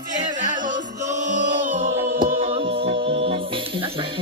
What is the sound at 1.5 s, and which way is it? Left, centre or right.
Music, right.